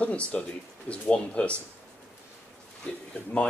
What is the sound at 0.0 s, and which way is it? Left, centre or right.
Speech, left.